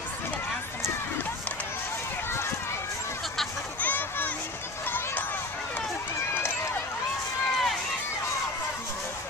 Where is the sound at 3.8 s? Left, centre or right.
Left.